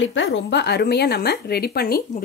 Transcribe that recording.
இப்போ ரொம்ப அருமையாக நம்ம ரெடி பண்ணி.